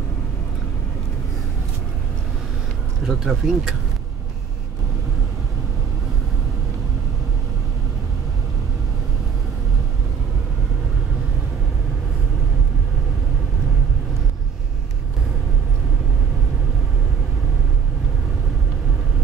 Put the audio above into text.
Es otra finca.